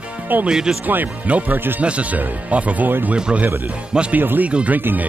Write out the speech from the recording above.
Only a disclaimer. No purchase necessary. Offer void where prohibited. Must be of legal drinking age.